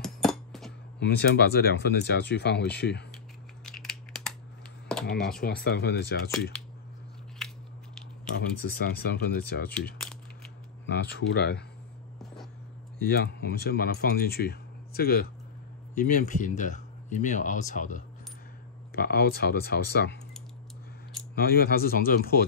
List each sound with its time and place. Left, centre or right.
0.0 s a sound: centre
0.9 s speech: left
3.6 s a sound: centre
4.8 s computer keyboard: centre
5.4 s speech: left
7.4 s scissors: centre
8.4 s speech: left
10.9 s speech: left
13.0 s speech: left
21.4 s speech: left